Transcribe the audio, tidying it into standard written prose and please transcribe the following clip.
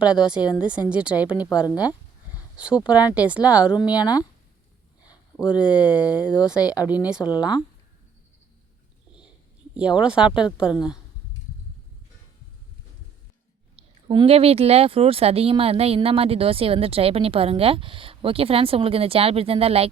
பழ தோசையை வந்து செஞ்சு ட்ரை பண்ணி பாருங்கள். சூப்பரான டேஸ்ட்டில் அருமையான ஒரு தோசை அப்படின்னே சொல்லலாம். எவ்வளோ சாஃப்டாக இருக்கு பாருங்கள். உங்கள் வீட்டில் ஃப்ரூட்ஸ் அதிகமாக இருந்தால் இந்த மாதிரி தோசையை வந்து ட்ரை பண்ணி பாருங்கள். ஓகே ஃப்ரெண்ட்ஸ், உங்களுக்கு இந்த சேனல் பிடிச்சிருந்தால் லைக்.